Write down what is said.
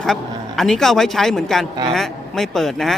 ครับ อันนี้ก็เอาไว้ใช้เหมือนกันนะฮะไม่เปิดนะฮะ